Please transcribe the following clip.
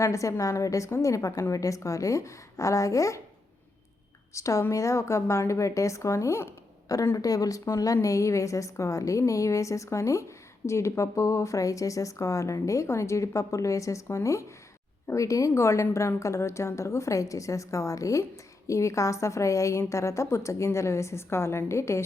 గంట సేపు నానబెట్టేసుకొని దీన్ని పక్కన పెట్టేసుకోవాలి. అలాగే స్టవ్ మీద ఒక బాండి పెట్టేసుకొని 2 టేబుల్ స్పూన్ల నెయ్యి వేసేసుకోవాలి. నెయ్యి వేసేసుకొని జీడిపప్పు ఫ్రై చేసేసుకోవాలండి. కొన్ని జీడిపప్పులు వేసేసుకొని వీటిని golden brown colour వచ్చేంత వరకు ఫ్రై చేసేసుకోవాలి. ఇవి కాస్త ఫ్రై అయిన తర్వాత పుచ్చగింజలు వేసేసుకోవాలండి. టేస్ట్.